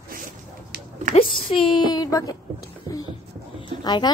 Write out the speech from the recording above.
This seed bucket. I kind